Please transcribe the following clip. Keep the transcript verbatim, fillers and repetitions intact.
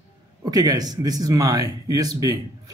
Okay guys, this is my U S B.